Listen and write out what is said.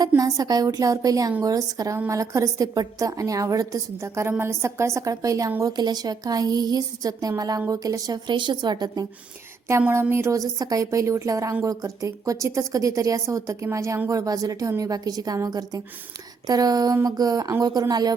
ना, सकाळी उठल्यावर पहिले आंघोळच करावं. मला खरंच ते पटतं आणि आवडतं सुद्धा, कारण मला सकाळ सकाळ पहिले आंघोळ केल्याशिवाय काहीही सुचत नाही. मला आंघोळ केल्याशिवाय फ्रेशच वाटत नाही. त्यामुळं मी रोजच सकाळी पहिले उठल्यावर आंघोळ करते. क्वचितच कधीतरी असं होतं की माझी आंघोळ बाजूला ठेवून मी बाकीची कामं करते. तर मग आंघोळ करून आल्यावर.